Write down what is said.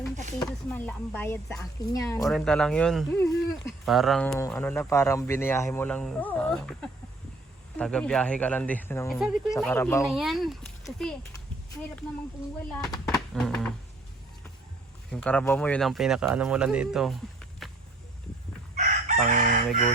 40 pesos man lang ang bayad sa akin yan. 40 lang yun. Parang ano na, parang biniyahe mo lang. Taga-biyahe ka lang dito ng, Eh, sabi ko, sa Carabao. maigi na yan. Kasi mahirap naman kung wala. Yung Carabao mo, yun ang pinaka ano mo lang dito. Pang negosyo.